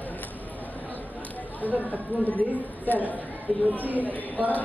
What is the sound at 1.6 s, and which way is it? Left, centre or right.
A man's voice, left.